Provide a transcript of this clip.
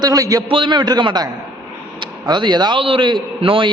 எப்போதுமே விட்டுருக்க மாட்டாங்க. அதாவது ஏதாவது ஒரு நோய்.